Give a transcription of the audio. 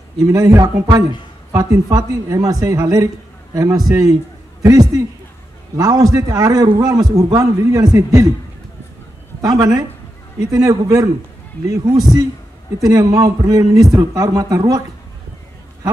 Imi na'in hira akompaña, fatin-fatin, ema sei halerik, ema sei triste, la'ós de'it área rurál, mas urbanu, liuliu hanesan Dili. Tanba ne'e, ita-nia governu, liuhusi ita-nia maun Primeiru-Ministru Taur Matan Ruak,